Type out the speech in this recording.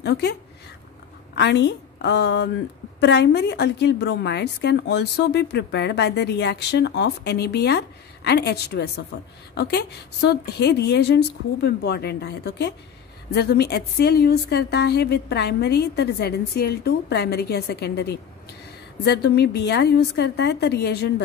Okay, आणि primary alkyl bromides can also be prepared by the reaction of NaBr and H2SO4. Okay, so hey reagents खूप important आहेत. Okay, जर तुम्ही HCl use करता आहे with primary तर ZnCl2 primary किंवा सेकंडरी. जर तुम्ही Br use करताय तर रिएजंट.